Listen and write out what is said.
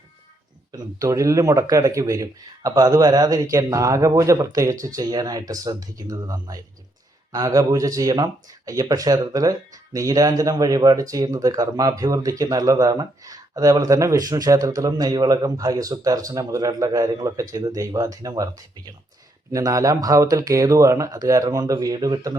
തൊഴിലിൽ മുടക്കം ഇടയ്ക്ക് വരും. അപ്പോൾ അത് വരാതിരിക്കാൻ നാഗപൂജ പ്രത്യേകിച്ച് ചെയ്യാനായിട്ട് ശ്രദ്ധിക്കുന്നത് നന്നായിരിക്കും. നാഗപൂജ ചെയ്യണം. അയ്യപ്പ ക്ഷേത്രത്തിൽ നീരാഞ്ജനം വഴിപാട് ചെയ്യുന്നത് കർമാഭിവൃദ്ധിക്ക് നല്ലതാണ്. അതേപോലെ തന്നെ വിഷ്ണു ക്ഷേത്രത്തിലും നെയ്വിളക്കം, ഭാഗ്യസൂക്താർച്ചന മുതലായിട്ടുള്ള കാര്യങ്ങളൊക്കെ ചെയ്ത് ദൈവാധീനം വർദ്ധിപ്പിക്കണം. പിന്നെ നാലാം ഭാവത്തിൽ കേതുവാണ്. അത് കാരണം കൊണ്ട് വീട് വിട്ട്